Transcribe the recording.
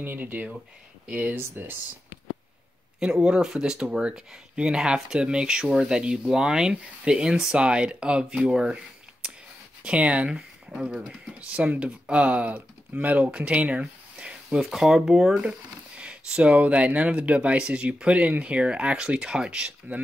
You need to do is this. In order for this to work, you're going to have to make sure that you line the inside of your can or some metal container with cardboard so that none of the devices you put in here actually touch the